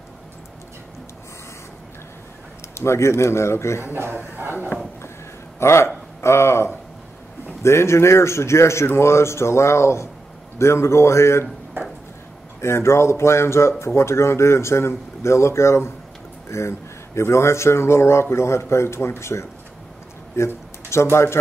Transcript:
I'm not getting in that, okay? I know, I know. All right. The engineer's suggestion was to allow them to go ahead and draw the plans up for what they're gonna do and send them, they'll look at them. And if we don't have to send them to Little Rock, we don't have to pay the 20%. If somebody turns